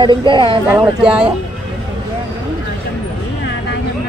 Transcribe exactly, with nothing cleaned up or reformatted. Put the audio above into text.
Đứng cái cà lông đẹp trai á.